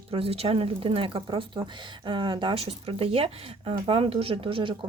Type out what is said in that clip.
Звичайна людина, яка просто да, щось продає, вам дуже-дуже рекомендую.